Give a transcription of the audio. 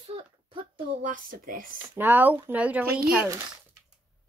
Put the last of this. No, no Doritos.